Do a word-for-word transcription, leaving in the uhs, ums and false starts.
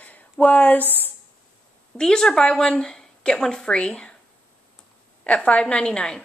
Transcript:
Was these are buy one, get one free at five ninety-nine.